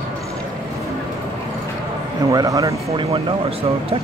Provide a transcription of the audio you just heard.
And we're at $141, so